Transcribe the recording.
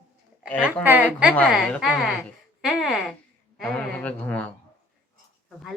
এরকম ভাবে ঘুমাও, এরকম ভাবে। হ্যাঁ। এমন ভাবে ঘুমাও। ভালো।